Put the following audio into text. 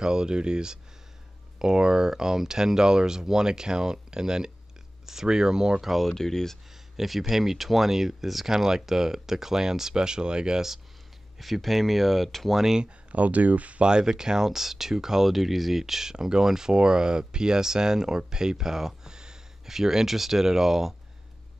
Call of Duties, or $10 one account and then 3 or more Call of Duties. If you pay me 20, this is kind of like the clan special, I guess. If you pay me a 20, I'll do 5 accounts, 2 Call of Duties each. I'm going for a PSN or PayPal. If you're interested at all,